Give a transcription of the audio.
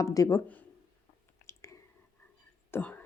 দেব। তো।